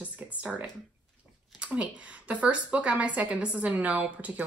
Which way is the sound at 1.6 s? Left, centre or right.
Centre.